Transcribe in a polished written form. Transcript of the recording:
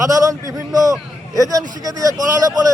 সাধারণ বিভিন্ন এজেন্সিকে দিয়ে করালে পরে।